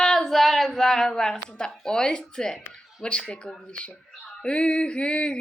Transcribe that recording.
Зараз, зараз, зараз. Та ось це. Бачите, яке обличчя.